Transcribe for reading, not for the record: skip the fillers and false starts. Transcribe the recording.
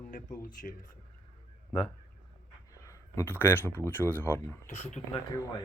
Не вийшло. Да? Ну, тут, конечно, получилось гарно. То що тут накриває.